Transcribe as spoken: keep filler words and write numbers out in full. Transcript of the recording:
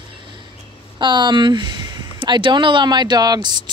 Um, I don't allow my dogs